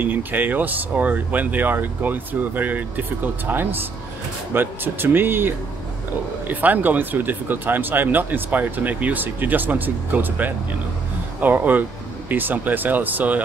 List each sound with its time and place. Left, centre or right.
0.0 s speech: right